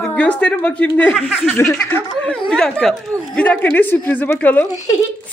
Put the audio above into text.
Gösterin bakayım ne size. Bir dakika. Bir dakika, ne sürprizi bakalım.